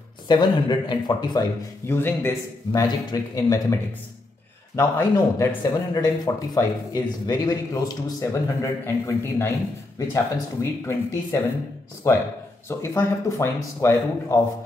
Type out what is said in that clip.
745 using this magic trick in mathematics. Now I know that 745 is very, very close to 729, which happens to be 27 square. So if I have to find square root of